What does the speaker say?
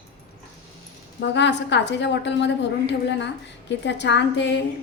बघा, असं काचेच्या बॉटलमध्ये भरून ठेवलं ना की त्या छान ते.